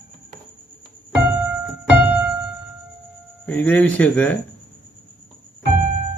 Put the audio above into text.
இதே விஷயத்தை.